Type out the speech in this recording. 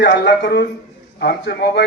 हल्ला करून आमचे मोबाईल.